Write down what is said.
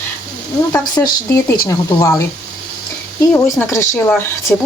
Ну, там все ж дієтичне готували. І ось накришила цибулю.